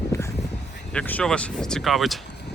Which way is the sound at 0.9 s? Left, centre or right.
Centre.